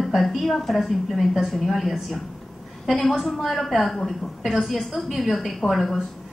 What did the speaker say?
Educativa para su implementación y validación. Tenemos un modelo pedagógico, pero si estos bibliotecólogos